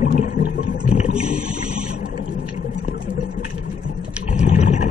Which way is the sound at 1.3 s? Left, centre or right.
Right.